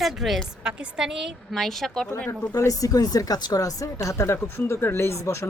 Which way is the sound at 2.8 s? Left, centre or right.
Left.